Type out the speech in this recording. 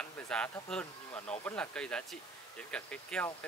Với giá thấp hơn nhưng mà nó vẫn là cây giá trị, đến cả cây keo, cây.